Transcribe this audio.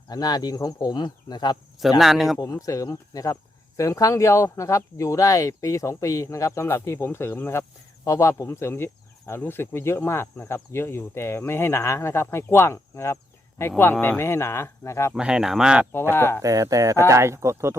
หน้าดินของผมนะครับ เสริมนานนะครับ ผมเสริมนะครับ เสริมครั้งเดียวนะครับ อยู่ได้ปี 2 ปีนะครับสำหรับที่ผมเสริมนะครับ เพราะว่าผมเสริมเยอะรู้สึกว่าเยอะมากนะครับ เยอะอยู่แต่ไม่ให้หนานะครับ ให้กว้างนะครับ ให้กว้างแต่ไม่ให้หนานะครับ ไม่ให้หนามาก เพราะว่า แต่กระจายทั่